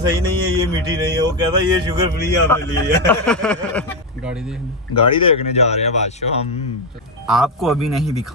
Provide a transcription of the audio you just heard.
सही नहीं है, ये मीठी नहीं है। वो कहता ये शुगर फ्री आपने ली है। गाड़ी देखने जा रहे हैं बादशाह हम। आपको अभी नहीं दिखा।